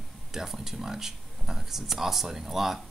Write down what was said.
Definitely too much, because it's oscillating a lot.